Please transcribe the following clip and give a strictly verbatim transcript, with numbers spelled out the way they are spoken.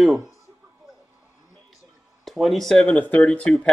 twenty-seven of thirty-two.